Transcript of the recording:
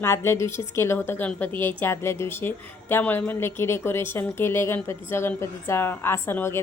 आदल्या दिवशीच केलं होतं, गणपती यायच्या आदल्या दिवशी. त्यामुळे म्हणले की डेकोरेशन केले गणपतीचं, गणपतीचा आसन वगैरे.